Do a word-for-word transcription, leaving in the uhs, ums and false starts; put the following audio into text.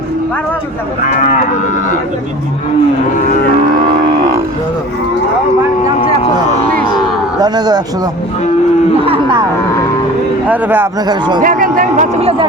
বারো হাজার দাম। দাম একশো চল্লিশ। জানে তো একশো দাম। না। আরে ভাই, আপনি খালি সব দেখেন দেখেন, বাচ্চাগুলো।